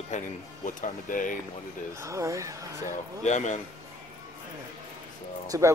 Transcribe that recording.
Depending what time of day and what it is. All right. So, yeah, man. So. Too bad.